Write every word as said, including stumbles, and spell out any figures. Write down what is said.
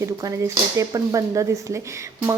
दुकाने दिसले, ते पण बंद दिसले. मग.